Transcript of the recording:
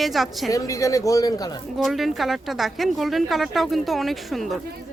যাচ্ছেন। সেম ডিজাইনে golden colour. Golden কালারটা দেখেন, গোল্ডেন কালারটাও কিন্তু অনেক সুন্দর।